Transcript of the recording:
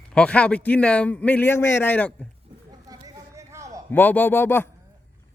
ห่อข้าวไปกินนะไม่เลี้ยงแม่ได้หรอก บอบอบอบอ